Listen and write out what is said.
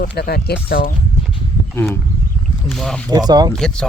แล้วก็ 72 บอก 72 72